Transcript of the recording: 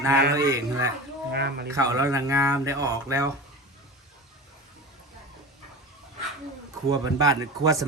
นาเราเองนั่นแหละ งามมาเลย ข้าวเราน่ะงามได้ออกแล้ว ครัวบ้านๆ ครัวส